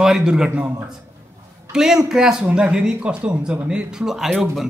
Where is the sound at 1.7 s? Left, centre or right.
Centre.